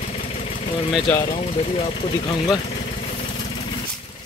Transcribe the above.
और मैं जा रहा हूँ उधर ही, आपको दिखाऊंगा।